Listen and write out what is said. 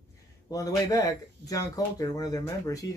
Well, on the way back, John Coulter, one of their members, he